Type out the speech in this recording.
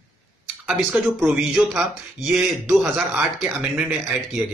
अब इसका जो प्रोविजो था ये 2008 के अमेंडमेंट में ऐड किया गया।